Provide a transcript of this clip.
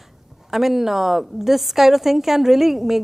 I mean, this kind of thing can really make